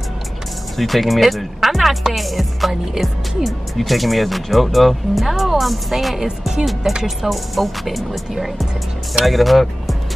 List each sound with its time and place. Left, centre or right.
0.7 s speech: centre
6.2 s speech: right
7.2 s speech: centre
9.2 s speech: centre